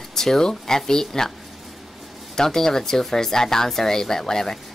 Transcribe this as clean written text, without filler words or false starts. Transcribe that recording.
2, FE, no. Don't think of the 2 first, I balanced already, but whatever.